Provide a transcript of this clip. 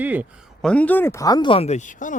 완전히 반도 안 돼. 희한하네.